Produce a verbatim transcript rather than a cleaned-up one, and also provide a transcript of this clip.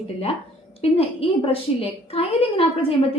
ഇല്ല. പിന്നെ ഈ ബ്രഷില്ലേ, കയ്യിലിങ്ങനെ അപ്ലൈ ചെയ്യുമ്പോഴത്തേക്ക്.